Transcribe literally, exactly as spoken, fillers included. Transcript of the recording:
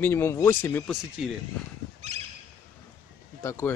Минимум восемь и посетили. Такой.